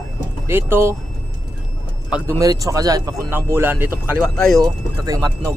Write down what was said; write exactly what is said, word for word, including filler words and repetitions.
Dito, pag dumiretso ka dyan, papuntang Bulan, dito pakaliwa tayo, punta tayong Matnog.